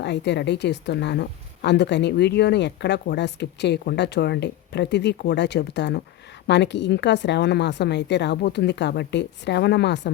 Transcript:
అయితే రెడీ చేస్తున్నాను. అందుకని వీడియోను ఎక్కడ కూడా స్కిప్ చేయకుండా చూడండి, ప్రతిదీ కూడా చెబుతాను. మనకి ఇంకా శ్రావణ మాసం అయితే రాబోతుంది కాబట్టి శ్రావణ మాసం.